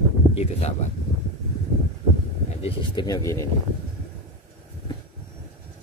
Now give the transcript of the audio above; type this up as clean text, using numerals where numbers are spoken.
Gitu sahabat. Jadi sistemnya begini nih.